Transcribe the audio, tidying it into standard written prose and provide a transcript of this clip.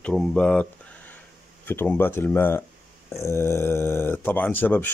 طرمبات الماء. طبعا سبب.